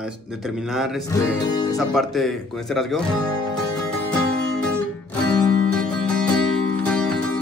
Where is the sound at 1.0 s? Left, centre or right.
Centre.